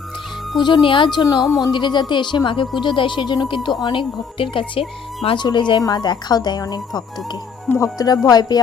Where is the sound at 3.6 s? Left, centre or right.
Left.